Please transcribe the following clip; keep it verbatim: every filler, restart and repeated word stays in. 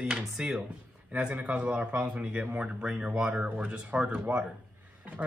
Even seal. And that's gonna cause a lot of problems when you get more debris in your water or just harder water. All right.